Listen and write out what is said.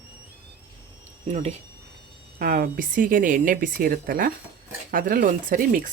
ನೋಡಿ, ಬಿಸಿಗೇನೆ ಎಣ್ಣೆ ಬಿಸಿ ಇರುತ್ತಲ್ಲ, ಅದರಲ್ಲಿ ಒಂದು ಸರಿ ಮಿಕ್ಸ್.